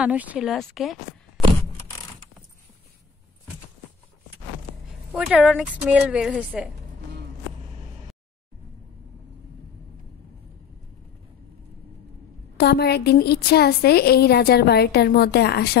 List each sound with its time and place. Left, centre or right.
0.0 s a woman's voice: centre
1.4 s a sound: centre
5.1 s a woman's voice: centre
12.5 s a woman's voice: left